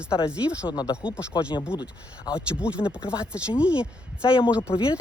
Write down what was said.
100 разів, що на даху пошкодження будуть. А от чи будуть вони покриватися чи ні, це я можу провірити.